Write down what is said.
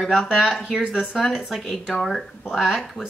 About that. Here's this one. It's like a dark black with